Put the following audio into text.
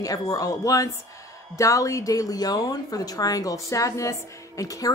Everywhere All at Once, Dolly De Leon for The Triangle of Sadness, and Carey.